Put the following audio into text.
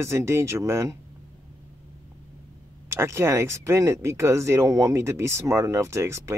Is in danger, man. I can't explain it because they don't want me to be smart enough to explain.